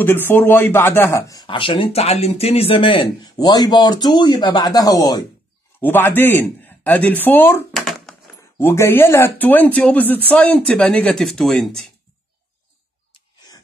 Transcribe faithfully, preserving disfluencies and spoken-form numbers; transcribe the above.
ال four y بعدها، عشان انت علمتني زمان y power two يبقى بعدها y. وبعدين ادي ال four وجاي لها ال عشرين opposite sign تبقى negative عشرين.